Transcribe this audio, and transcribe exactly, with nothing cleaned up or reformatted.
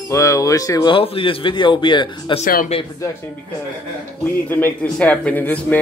Well, we'll see. Well, hopefully this video will be a, a Sound Bay production because we need to make this happen. And this man.